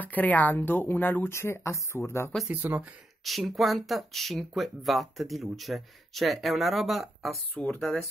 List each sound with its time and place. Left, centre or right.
0.0 s speech: left
0.6 s speech: left
1.3 s speech: left
2.5 s speech: right
3.3 s speech: centre